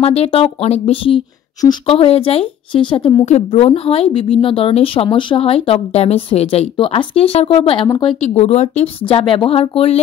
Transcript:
আমাদের ত্বক অনেক বেশি শুষ্ক হয়ে যায়, সেই সাথে মুখে ব্রণ হয়, বিভিন্ন ধরনের সমস্যা হয়, ত্বক ড্যামেজ হয়ে যায়। তো আজকে শেয়ার করবো এমন কয়েকটি ঘরোয়া টিপস যা ব্যবহার করলে।